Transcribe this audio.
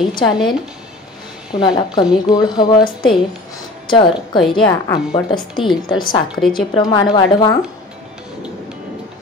चालेल. कुणाला कमी गोड हवं असते, जर कैऱ्या आंबट असतील तर साखरेचे प्रमाण वाढवा.